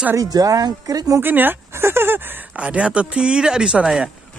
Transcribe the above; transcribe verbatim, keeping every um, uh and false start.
Cari jangkrik mungkin ya. Ada atau tidak di sana ya?